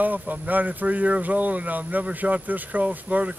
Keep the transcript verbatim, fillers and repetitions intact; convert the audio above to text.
I'm ninety-three years old and I've never shot this close vertical.